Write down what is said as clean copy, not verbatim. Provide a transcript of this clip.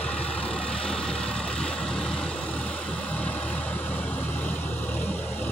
(no speech)